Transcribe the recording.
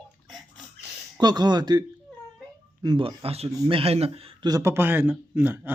का खावा ते? बर, असू दे. मी आहे ना, तुझा पप्पा आहे ना? नाही.